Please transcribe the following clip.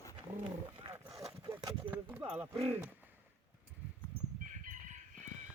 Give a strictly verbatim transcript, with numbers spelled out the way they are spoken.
Прррр. А, та ще п'ять тільки розібрала. Прррр.